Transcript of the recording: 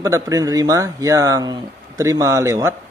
Kepada penerima yang terima lewat.